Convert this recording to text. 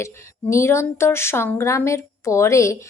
নিরন্তর সংগ্রামের পরে।